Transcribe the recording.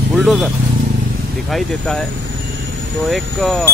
Bulldozer दिखाई देता है। तो एक।